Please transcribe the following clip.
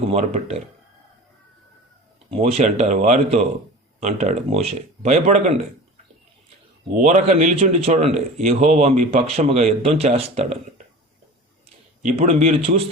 మొరపెట్టారు. మోషే అంటారు వారితో, అంటాడు మోషే, భయపడకండి, ఊరక నిలుచుండి చూడండి, యెహోవా మీ పక్షముగా యుద్ధం చేస్తాడు అన్నాడు. ఇప్పుడు మీరు చూస్తున్న